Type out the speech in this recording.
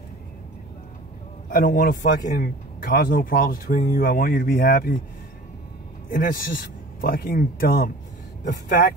I don't want to fucking cause no problems between you. I want you to be happy. And it's just fucking dumb. The fact